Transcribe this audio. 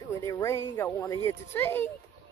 When it ring, I want to hear cha-ching.